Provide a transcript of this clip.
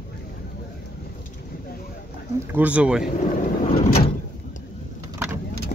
Грузовой.